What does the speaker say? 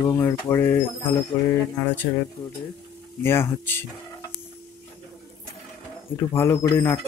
এবং এরপরে ভালো করে নাড়াচাড়া করে নেওয়া হচ্ছে। একটু ভালো করে।